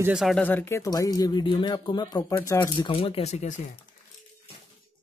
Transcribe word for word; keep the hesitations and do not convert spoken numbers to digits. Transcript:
विजय Sarda sir के। तो भाई ये वीडियो में आपको मैं प्रॉपर चार्ट्स दिखाऊंगा कैसे कैसे हैं।